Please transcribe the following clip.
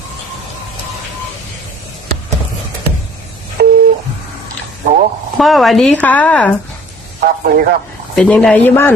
โห พ่อหวัสดีค่ะ ครับสวัสดีครับ เป็นยังไงอยู่บ้าน